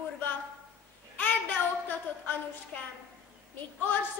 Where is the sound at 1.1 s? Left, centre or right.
Left.